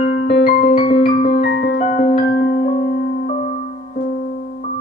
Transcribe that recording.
(no speech)